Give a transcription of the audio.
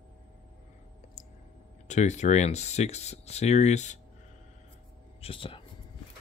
2, 3 and 6 series. Just a